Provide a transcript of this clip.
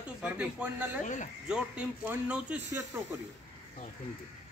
Team point ନେଲେ, ଯୋଉ team point ନେଉଛି ସିଏ ଥ୍ରୋ କରିବ। ହଁ, ସେମିତି।